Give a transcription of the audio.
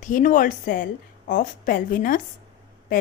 Thin walled cell of pulvinus.